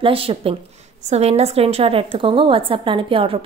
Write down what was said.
Plus shipping. So வேணா screenshot எடுத்துக்கோங்க, வாட்ஸ்அப்பில் அனுப்பி ஆர்டர்.